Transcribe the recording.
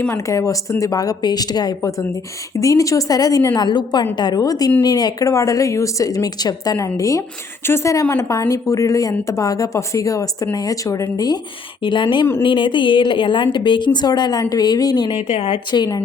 మనకి వస్తుంది, బాగా పేస్ట్గా అయిపోతుంది. దీన్ని చూసారా, దీన్ని నల్లుప్పు అంటారు. దీన్ని నేను ఎక్కడ వాడాలో యూస్ మీకు చెప్తానండి. చూసారా మన పానీపూరీలు ఎంత బాగా పఫీగా వస్తున్నాయో చూడండి. ఇలానే నేనైతే ఎలాంటి బేకింగ్ సోడా లాంటివి ఏవి నేనైతే యాడ్ చేయనండి.